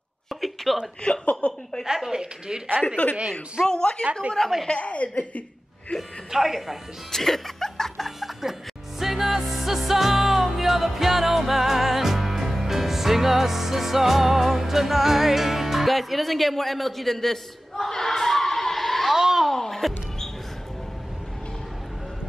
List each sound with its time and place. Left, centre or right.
0.3 s a sound: centre
1.2 s a woman's voice: left
2.1 s a woman's voice: centre
3.6 s a woman's voice: centre
4.6 s a woman's voice: left
6.3 s speech: centre
7.1 s music: centre
8.2 s music: centre
19.1 s a sound: centre
19.4 s basketball bounce: centre